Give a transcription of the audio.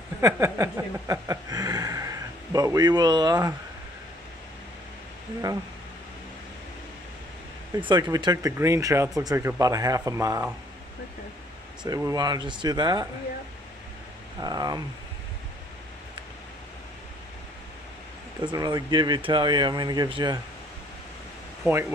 But we will, you know. Looks like if we took the green trail, it looks like about a half a mile. Okay. So we want to just do that. Yep. It doesn't really give you, tell you. I mean, it gives you point.